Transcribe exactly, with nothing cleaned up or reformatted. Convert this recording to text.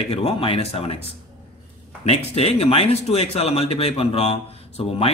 இறக்கிடுவோம், minus seven X. Next இங்கே minus two எக்ஸால் multiply பண்ணுறோம். So.